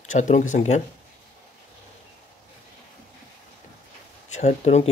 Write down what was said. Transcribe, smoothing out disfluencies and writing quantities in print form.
छात्रों की संख्या, छात्रों की।